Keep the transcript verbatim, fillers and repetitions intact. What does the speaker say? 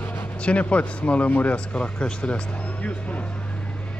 Cine poate să mă lămurească la căștile astea? Eu spun.